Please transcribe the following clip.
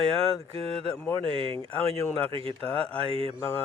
Ayan, good morning. Ang inyong nakikita ay mga